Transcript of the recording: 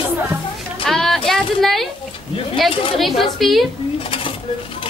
Ja, nee. Ek is 3 plus 4.